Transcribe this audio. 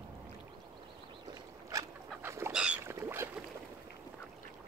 (no speech)